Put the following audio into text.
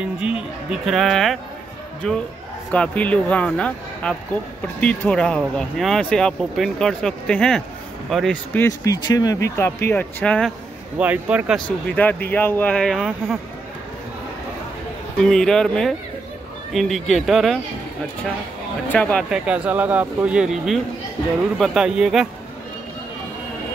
CNG दिख रहा है जो काफ़ी लुभावना आपको प्रतीत हो रहा होगा। यहाँ से आप ओपन कर सकते हैं और स्पेस पीछे में भी काफ़ी अच्छा है। वाइपर का सुविधा दिया हुआ है। यहाँ मिरर में इंडिकेटर है। अच्छा बात है। कैसा लगा आपको ये रिव्यू ज़रूर बताइएगा।